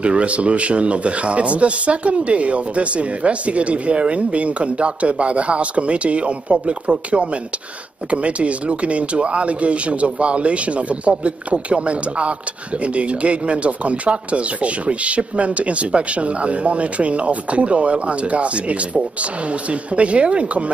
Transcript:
The resolution of the House. It's the second day of this investigative hearing being conducted by the House Committee on Public Procurement. The committee is looking into allegations of violation of the Public Procurement Act in the engagement of contractors for pre-shipment inspection and monitoring of crude oil and gas exports. The hearing commenced.